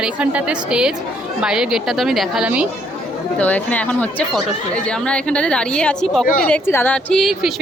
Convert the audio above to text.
আর এখানটাতে স্টেজ, বাইরের গেটটা তো আমি দেখালামই। তো এখানে এখন হচ্ছে ফটোশুট। এই যে আমরা এখানটাতে দাঁড়িয়ে আছি, পকোকে দেখছি, দাদা ঠিক ফিস।